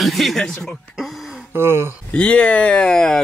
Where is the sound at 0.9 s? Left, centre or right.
Centre.